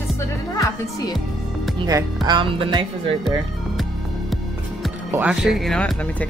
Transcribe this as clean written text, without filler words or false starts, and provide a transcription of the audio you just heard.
Split it in half and see. Okay, the knife is right there. Oh, actually, you know what? Let me take